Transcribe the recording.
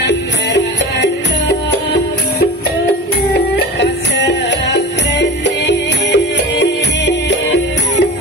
(no speech)